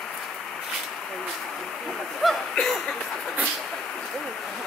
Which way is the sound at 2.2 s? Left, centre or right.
Centre.